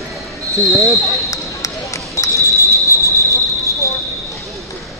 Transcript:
Two red.